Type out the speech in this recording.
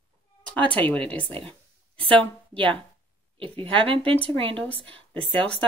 I'll tell you what it is later. So yeah, if you haven't been to Randall's, the sale starts.